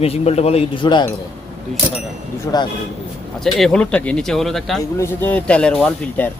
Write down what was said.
Machine বলতে বলে 200 টাকা করে। 200 টাকা। 200 টাকা করে এগুলো। আচ্ছা, এই হলুদটা কি? নিচে হলুদ একটা? এগুলো হচ্ছে যে তেলের ওয়াল ফিল্টার।